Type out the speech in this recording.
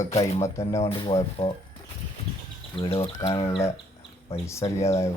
കൈമ തന്നെ കൊണ്ട് പോയപ്പോൾ വീട് വെക്കാനുള്ള പൈസ ഇല്ലാതായി.